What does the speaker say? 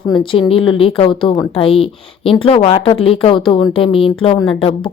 నుంచి నీళ్లు లీక్ అవుతూ ఉంటాయి. ఇంట్లో వాటర్ లీక్ అవుతూ ఉంటే మీ ఇంట్లో ఉన్న డబ్బు.